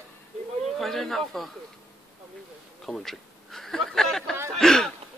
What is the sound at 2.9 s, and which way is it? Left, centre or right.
Speech, centre.